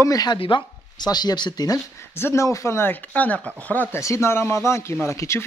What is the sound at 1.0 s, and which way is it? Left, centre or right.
Speech, left.